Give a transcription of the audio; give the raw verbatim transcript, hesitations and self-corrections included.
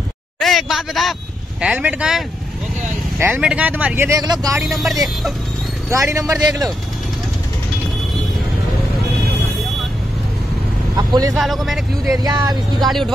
एक बात बता, हेलमेट कहाँ है? हेलमेट कहाँ है तुम्हारी? ये देख लो, गाड़ी नंबर देख लो, गाड़ी नंबर देख लो। अब पुलिस वालों को मैंने क्लू दे दिया, अब इसकी गाड़ी उठवा।